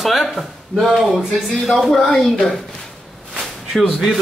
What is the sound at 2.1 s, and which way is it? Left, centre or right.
Speech, centre.